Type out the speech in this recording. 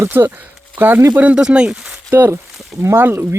खर्च काढणीपर्यंतच नाही तर माल.